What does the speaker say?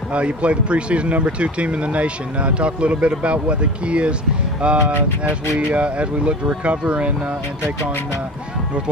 You play the preseason number 2 team in the nation. Talk a little bit about what the key is as we look to recover and take on Northwestern.